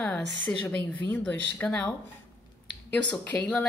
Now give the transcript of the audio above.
Seja bem-vindo a este canal. Eu sou Keila.